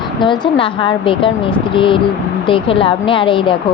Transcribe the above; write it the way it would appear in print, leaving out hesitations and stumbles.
বলছে না আর বেকার মিস্ত্রি দেখে লাভ নেই। আর এই দেখো।